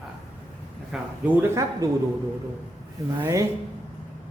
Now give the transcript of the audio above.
นะครับ ดูนะครับ ดูดูดูดูเห็นไหม